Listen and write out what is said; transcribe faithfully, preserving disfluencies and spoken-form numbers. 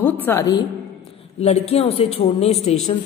बहुत सारी लड़कियां उसे छोड़ने स्टेशन।